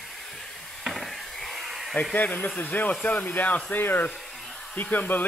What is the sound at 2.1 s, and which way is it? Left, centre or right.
Speech, left.